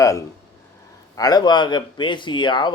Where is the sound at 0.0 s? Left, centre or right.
Centre.